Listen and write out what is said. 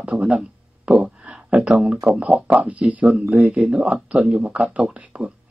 ទៅហ្នឹង ព្រោះហើយត្រង់កំហុសបក្សប្រជាជនលេគេនោះអត់ទាន់យកមកកាត់ទោសទេ ព្រោះ។